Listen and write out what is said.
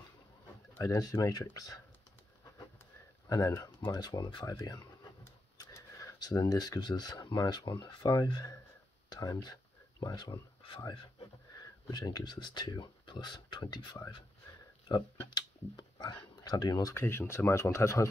Identity matrix, and then minus 1 and 5 again. So then this gives us minus 1, 5 times minus 1, 5, which then gives us 2 plus 25. Oh, I can't do multiplication, so minus 1 times minus